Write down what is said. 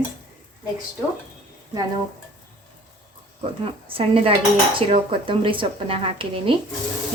Next ನಾನು ಸಣ್ಣದಾಗಿ ಹೆಚ್ಚಿರೋ ಕೊತ್ತಂಬರಿ ಸೊಪ್ಪನ್ನ ಹಾಕಿದ್ದೀನಿ.